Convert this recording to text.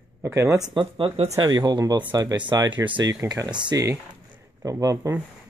Okay, let's have you hold them both side by side here so you can kind of see. Don't bump them.